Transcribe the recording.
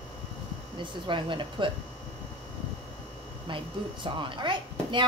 This is what I'm going to put my boots on. All right, now